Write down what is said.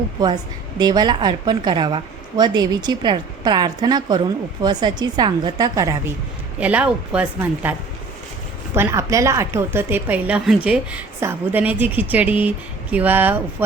उपवास देवाला अर्पण करावा व देवीची प्रार्थना करून उपवासाची सांगता करावी, याला उपवास म्हणतात. पण आपल्याला आठवतं ते पहिलं म्हणजे साबुदाण्याची खिचडी किंवा उपवास.